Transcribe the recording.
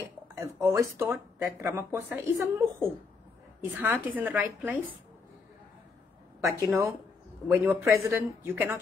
have always thought that Ramaphosa is a muhu. His heart is in the right place. But you know, when you're president, you cannot